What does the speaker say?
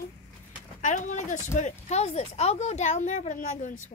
I don't want to go swimming. How's this? I'll go down there, but I'm not going swimming.